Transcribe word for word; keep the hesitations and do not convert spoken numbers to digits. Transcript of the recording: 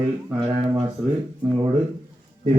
Narayana master നിങ്ങളോട്.